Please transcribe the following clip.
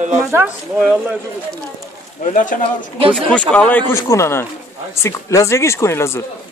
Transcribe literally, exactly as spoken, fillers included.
Kuş kuş alay kuşkunana. Sik Lazca gişkuni Lazur.